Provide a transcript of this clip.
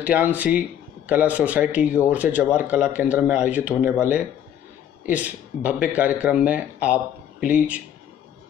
नृत्यांशी कला सोसाइटी की ओर से जवाहर कला केंद्र में आयोजित होने वाले इस भव्य कार्यक्रम में आप प्लीज़।